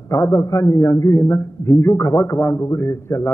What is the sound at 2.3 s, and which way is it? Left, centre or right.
Speech, left.